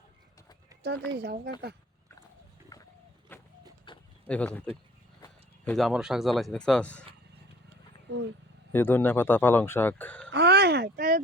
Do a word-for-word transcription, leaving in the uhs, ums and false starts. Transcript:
তাড়াতাড়ি যাও কাকা। এই পর্যন্তই। এই যে আমার শাক জ্বালাইছে দেখছাস? ওই। এই ধনিয়া পাতা, পালং শাক। হায় হায়, তাহলে।